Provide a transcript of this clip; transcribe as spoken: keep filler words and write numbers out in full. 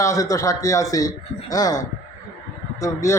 আছে তো সাক্ষী আছি। হ্যাঁ, তো বিয়ে।